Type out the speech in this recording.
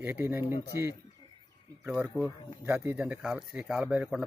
89 నుంచి ఇప్పటి వరకు జాతీయ జెండా శ్రీ కాలభైరవకొండ.